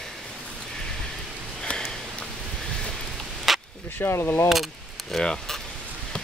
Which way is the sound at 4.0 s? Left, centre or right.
Left.